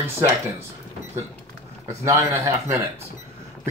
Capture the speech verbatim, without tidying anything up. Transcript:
Seconds. That's nine and a half minutes.